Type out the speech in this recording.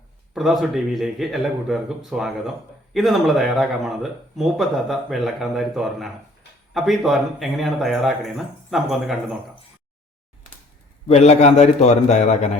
പ്രതാസ് ടിവിയിലേക്ക് എല്ലാ കൂട്ടുകാർക്കും സ്വാഗതം. ഇന്ന് നമ്മൾ തയ്യാറാക്കാൻ പോണത് മൂപ്പത്താത്ത വെള്ളക്കാന്താരി തോരനാണ്. അപ്പോൾ ഈ തോരൻ എങ്ങനെയാണ് തയ്യാറാക്കണേന്ന് നമുക്കൊന്ന് കണ്ടു നോക്കാം. വെള്ളക്കാന്താരി തോരൻ തയ്യാറാക്കാനായിട്ട്.